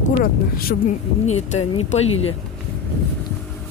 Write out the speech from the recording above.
Аккуратно, чтобы мне это не полили.